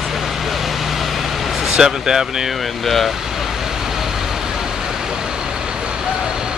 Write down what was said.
This is 7th Avenue and.